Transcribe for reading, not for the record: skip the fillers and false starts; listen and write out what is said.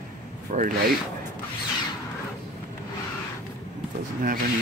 Very light. It doesn't have any